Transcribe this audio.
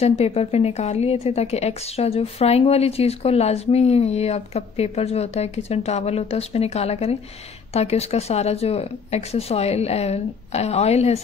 Kitchen paper पे निकाल लिए थे ताकि एक्स्ट्रा जो फ्राइंग वाली चीज़ को लाजमी ही ये आपका पेपर जो होता है, किचन टावल होता है, उस पर निकाला करें ताकि उसका सारा जो एक्सेस ऑयल है।